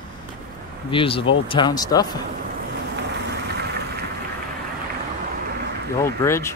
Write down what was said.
Views of old town stuff. The old bridge.